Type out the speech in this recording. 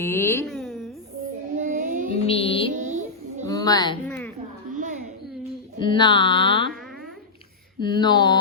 Мі, ме. На, но.